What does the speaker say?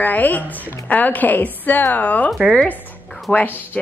Right? Okay, so first question.